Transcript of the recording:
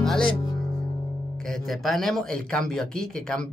¿Vale? Que te ponemos el cambio aquí, que